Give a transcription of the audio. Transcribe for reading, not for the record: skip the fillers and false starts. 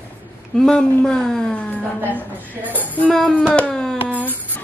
Mama. Mama.